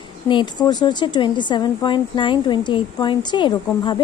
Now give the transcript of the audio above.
Net force হচ্ছে 27.9, 28.3 এরকমভাবে।